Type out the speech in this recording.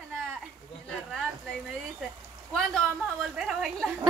En la rampla y me dice, ¿cuándo vamos a volver a bailar?